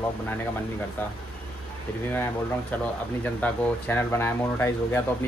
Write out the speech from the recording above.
Blog बनाने का मन नहीं करता, फिर भी मैं बोल रहा हूँ चलो अपनी जनता को चैनल बनाया, मोनोटाइज हो गया तो अपनी।